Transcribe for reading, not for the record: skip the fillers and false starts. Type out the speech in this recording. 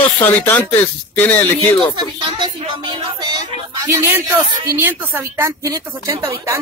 ¿Cuántos habitantes tiene el ejido? 500 habitantes, 5,000, no sé. 500 habitantes, 580 habitantes.